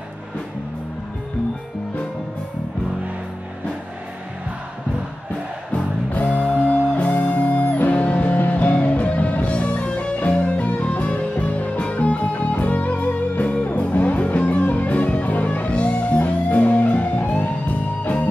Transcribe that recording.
(no speech)